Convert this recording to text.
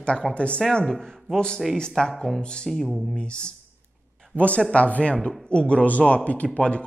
Está acontecendo? Você está com ciúmes. Você está vendo o Grosop que pode